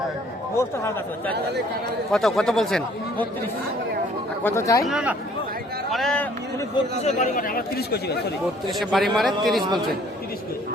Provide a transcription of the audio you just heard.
কত কত বলছেন? আর কত চাই? না না, মানে উনি 32-এর বাড়ি মানে আমরা 30 করছি ভাই, সরি। 32-এ বাড়ি মারে 30 বলছেন। 30 করছি।